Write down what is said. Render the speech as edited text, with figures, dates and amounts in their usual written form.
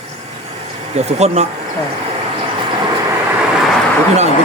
เกือบสุคนเนาะ เออ พี่น้อง